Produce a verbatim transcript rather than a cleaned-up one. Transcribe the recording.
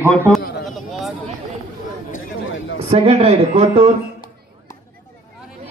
Kottur. Second raid Kottur.